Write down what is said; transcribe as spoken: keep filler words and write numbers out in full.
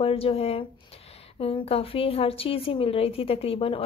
पर जो है काफ़ी हर चीज़ ही मिल रही थी तकरीबन।